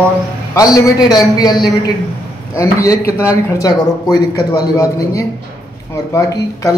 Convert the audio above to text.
और unlimited MB, unlimited MB है, कितना भी खर्चा करो कोई दिक्कत वाली बात नहीं है। और बाकी कल।